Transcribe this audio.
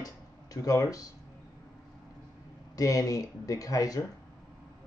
Two colors. Danny DeKeyser.